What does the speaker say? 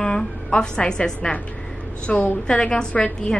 Off sizes na. So, talagang swertihan.